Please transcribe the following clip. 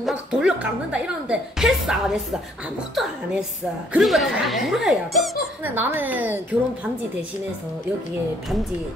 막 돌려 깎는다 이러는데 했어 안 했어? 아무것도 안 했어. 그런 거 다 구라야. 근데 나는 결혼 반지 대신해서 여기에 반지.